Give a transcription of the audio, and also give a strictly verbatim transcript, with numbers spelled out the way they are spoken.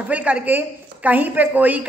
Shuffle करके कहीं पे कोई।